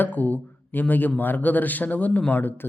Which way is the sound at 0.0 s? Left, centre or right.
Left.